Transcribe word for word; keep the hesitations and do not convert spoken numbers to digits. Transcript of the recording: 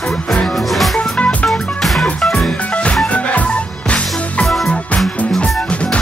And it's clear she's the best.